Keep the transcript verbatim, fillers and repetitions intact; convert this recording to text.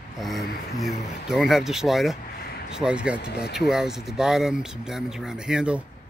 Um, you don't have the slider. Slider's got about two hours at the bottom, some damage around the handle.